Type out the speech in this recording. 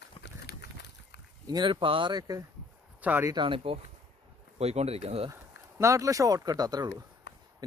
ഇങ്ങനെ ഒരു പാറയൊക്കെ ചാടിയിട്ടാണിപ്പോൾ പോയിക്കൊണ്ടിരിക്കുന്നത്. നാട്ടിലെ ഷോർട്ട് കട്ട് അത്രേ ഉള്ളൂ.